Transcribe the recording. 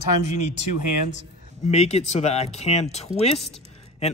Sometimes you need two hands. Make it so that I can twist and